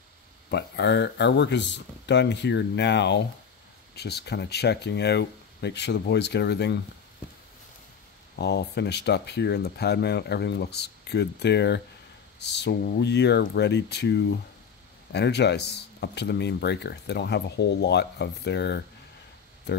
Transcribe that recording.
But our work is done here now. Just kind of checking out, make sure the boys get everything all finished up here in the Padmount. Everything looks good there. So we are ready to energize up to the main breaker. They don't have a whole lot of their